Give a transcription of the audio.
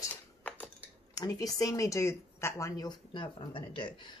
And if you've seen me do that one, you'll know what I'm going to do.